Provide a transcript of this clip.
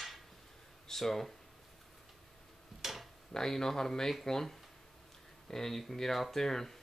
So now you know how to make one, and you can get out there and